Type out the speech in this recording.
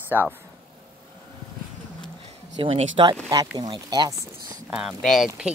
Self. See, when they start acting like asses, bad pig.